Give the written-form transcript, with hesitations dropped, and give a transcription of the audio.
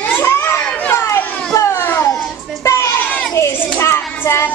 Terrified bird begged his captor.